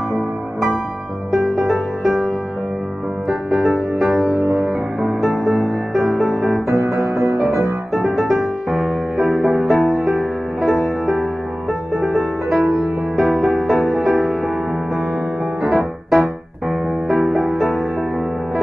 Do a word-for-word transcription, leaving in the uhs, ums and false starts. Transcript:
(no speech)